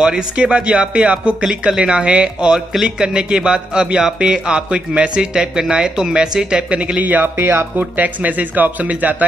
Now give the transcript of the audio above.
और इसके बाद यहाँ पे आपको क्लिक कर लेना है और क्लिक करने के बाद अब यहाँ पे आपको एक मैसेज टाइप करना है। तो मैसेज टाइप करने के लिए यहाँ पे आपको टेक्स्ट मैसेज का ऑप्शन मिल जाता